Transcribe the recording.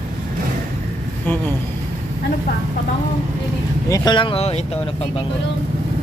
Ano pa? Pabango. Ito lang oh, ito na pabango.